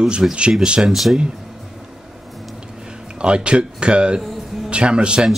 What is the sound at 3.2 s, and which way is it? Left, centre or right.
Speech, right.